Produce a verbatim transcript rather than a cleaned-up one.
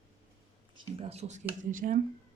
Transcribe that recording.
Şimdi biraz sos gezdireceğim.